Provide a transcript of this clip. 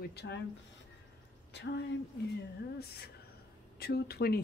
Time is 2:20.